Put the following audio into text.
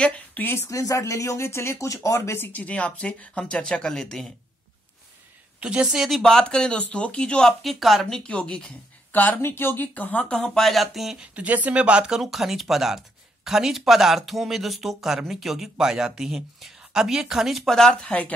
तो ये स्क्रीनशॉट ले लिए होंगे। चलिए कुछ और बेसिक चीजें आपसे हम चर्चा कर लेते हैं। तो जैसे यदि बात करें दोस्तों कि जो आपके कार्बनिक यौगिक हैं, कार्बनिक यौगिक कहां कहां पाए जाते हैं, तो जैसे मैं बात करूं खनिज पदार्थ, खनिज पदार्थों में दोस्तों कार्बनिक यौगिक पाए जाते हैं। अब ये खनिज पदार्थ है क्या?